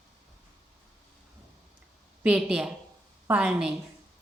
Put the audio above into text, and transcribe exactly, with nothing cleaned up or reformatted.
पेट्या, पाळणे.